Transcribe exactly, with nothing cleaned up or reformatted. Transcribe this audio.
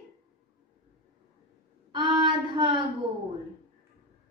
आधा गोल।